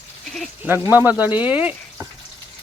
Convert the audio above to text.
Nagmamadali.